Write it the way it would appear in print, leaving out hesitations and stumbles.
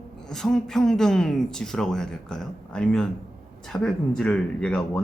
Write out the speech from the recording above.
성평등 지수라고 해야 될까요? 아니면 차별금지를 얘가